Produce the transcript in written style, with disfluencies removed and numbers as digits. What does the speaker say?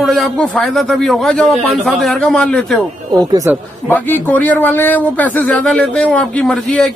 आपको फायदा तभी होगा जब आप 5-7 हजार का माल लेते हो। Okay sir. बाकी कोरियर वाले हैं वो पैसे ज्यादा लेते हैं, वो आपकी मर्जी है।